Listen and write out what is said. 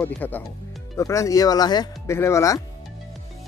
दिखाता हूँ। तो फ्रेंड्स ये वाला है पहले वाला।